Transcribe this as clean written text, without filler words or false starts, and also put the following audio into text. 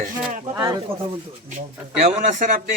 কেমন আছেন আপনি?